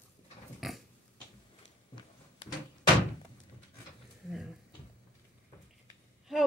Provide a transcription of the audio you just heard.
Now, how